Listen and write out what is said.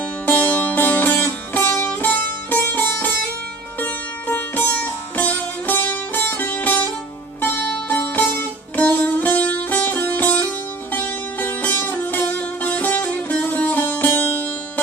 (no speech)